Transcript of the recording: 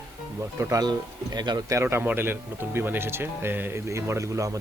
Total 11-13টা মডেলের নতুন বিমান এসেছে। এই মডেলগুলো আমাদের।